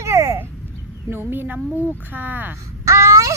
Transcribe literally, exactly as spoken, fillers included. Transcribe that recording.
หนูมีน้ำมูกค่ะ I.